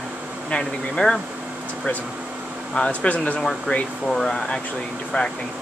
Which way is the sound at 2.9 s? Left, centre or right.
Left.